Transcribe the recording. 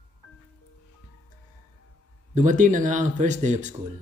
Dumating na nga ang first day of school.